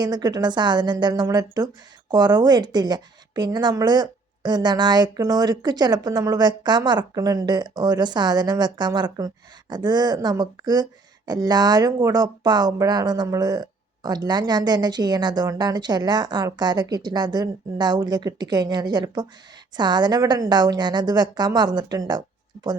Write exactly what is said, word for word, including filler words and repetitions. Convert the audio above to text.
നിന്ന് കിട്ടുന്ന സാധനം എന്തായാലും നമ്മളൊട്ടും കുറവ് വരുത്തില്ല. പിന്നെ നമ്മൾ എന്താണ് അയക്കണവർക്ക് ചിലപ്പോൾ നമ്മൾ വെക്കാൻ മറക്കുന്നുണ്ട്, ഓരോ സാധനം വെക്കാൻ മറക്കുന്നു. അത് നമുക്ക് എല്ലാവരും കൂടെ ഒപ്പമാകുമ്പോഴാണ് നമ്മൾ എല്ലാം ഞാൻ തന്നെ ചെയ്യണം. അതുകൊണ്ടാണ് ചില ആൾക്കാരെ കിറ്റിൽ അത് ഉണ്ടാവില്ല. കിട്ടിക്കഴിഞ്ഞാൽ ചിലപ്പോൾ സാധനം ഇവിടെ ഉണ്ടാവും, ഞാനത് വെക്കാൻ മറന്നിട്ടുണ്ടാവും. അപ്പോൾ.